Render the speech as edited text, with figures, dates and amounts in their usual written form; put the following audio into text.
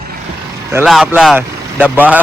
चला, आपला डब्बा.